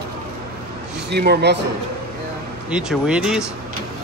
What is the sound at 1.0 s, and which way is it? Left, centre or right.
Speech, right.